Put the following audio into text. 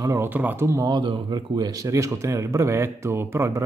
Allora ho trovato un modo per cui se riesco a ottenere il brevetto, però il brevetto